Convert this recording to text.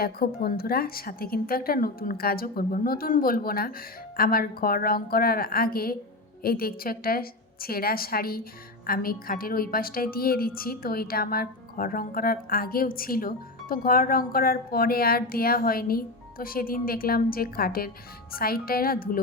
দেখো বন্ধুরা, সাথে কিন্তু একটা নতুন কাজও করব। নতুন বলবো না, আমার ঘর রং করার আগে এই দেখছো একটা ছেঁড়া শাড়ি আমি খাটের ওই পাশটায় দিয়ে দিচ্ছি। তো এটা আমার ঘর রং করার আগেও ছিল, তো ঘর রং করার পরে আর দেয়া হয়নি। তো সেদিন দেখলাম যে খাটের সাইডটায় না ধুলো।